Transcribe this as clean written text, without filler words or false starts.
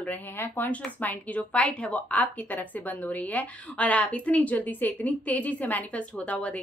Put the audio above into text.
रहे हैं। Conscious mind की जो फाइट है वो आपकी तरफ से बंद हो रही है और आप इतनी जल्दी से, इतनी तेजी से मैनिफेस्ट होता हुआ देख।